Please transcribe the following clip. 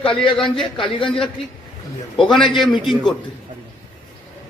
কালিয়াগঞ্জে না কি ওখানে যে মিটিং করতে।